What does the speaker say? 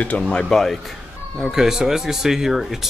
On my bike. Okay, so as you see here, it's